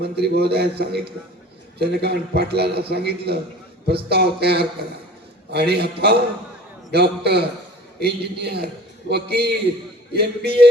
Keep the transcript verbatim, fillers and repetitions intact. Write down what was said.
मंत्री महोदयांना सांगितलं, चंद्रकांत पाटलांना सांगितलं, प्रस्ताव तयार करा. आणि आता डॉक्टर, इंजिनियर, वकील, एम बी ए.